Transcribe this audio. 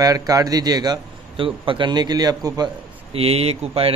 Wire काट दीजिएगा तो पकड़ने के लिए आपको यही एक उपाय।